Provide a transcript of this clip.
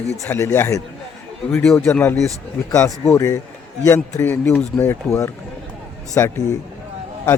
झालेले आहेत. Video journalist Vikas Gore, N3 news नेटवर्कसाठी.